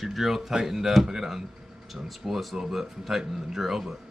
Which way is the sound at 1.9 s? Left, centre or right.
Centre.